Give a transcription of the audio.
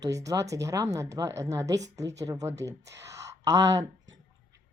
Тобто 20 грам на 10 літрів води. А